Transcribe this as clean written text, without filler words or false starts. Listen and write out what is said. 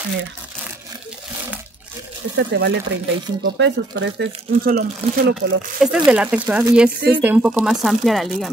Mira. Esta te vale 35 pesos, pero este es un solo color. Este es de látex, ¿verdad? Y es un poco más amplia la liga.